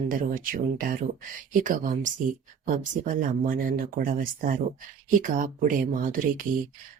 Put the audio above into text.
అందరూ వచ్చి ఉంటారు. ఇక వంశీ వాళ్ళ అమ్మా నాన్న కూడా వస్తారు. ఇక అప్పుడే మాధురికి.